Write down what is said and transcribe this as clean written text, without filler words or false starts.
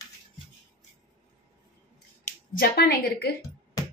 Japan எங்க இருக்கு?